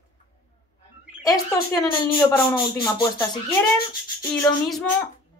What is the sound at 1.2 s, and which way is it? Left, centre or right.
Speech, centre.